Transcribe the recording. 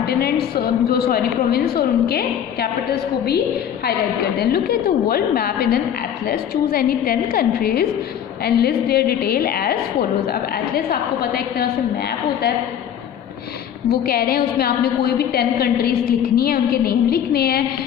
Continents जो sorry province और उनके कैपिटल्स को भी हाईलाइट करते हैं। Look at the world map in an atlas, choose any 10 countries and list their detail as follows. अब एटलस आपको पता है एक तरह से मैप होता है, वो कह रहे हैं उसमें आपने कोई भी 10 कंट्रीज लिखनी है, उनके नेम लिखने हैं।